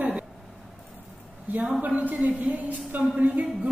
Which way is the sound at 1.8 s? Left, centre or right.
Right.